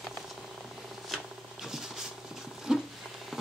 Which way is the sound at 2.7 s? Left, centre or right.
Centre.